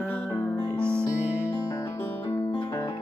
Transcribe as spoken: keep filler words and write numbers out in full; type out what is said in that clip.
I sin.